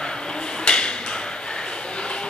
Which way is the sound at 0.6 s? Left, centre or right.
Centre.